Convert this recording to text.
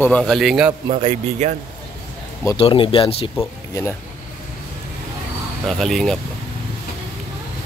Po, mga kalingap, mga kaibigan. Motor ni Biancy po. Yan na. Mga kalingap.